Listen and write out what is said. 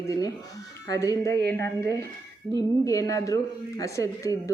ಇದ್ದೀನಿ. ಅದರಿಂದ ಏನಂದರೆ ನಿಮಗೇನಾದರೂ ಆಸಕ್ತಿ ಇದ್ದು.